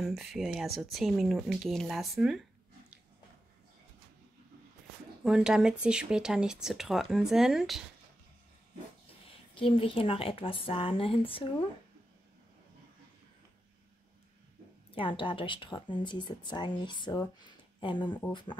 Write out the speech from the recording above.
Für ja so 10 Minuten gehen lassen. Und damit sie später nicht zu trocken sind, geben wir hier noch etwas Sahne hinzu. Ja, und dadurch trocknen sie sozusagen nicht so im Ofen.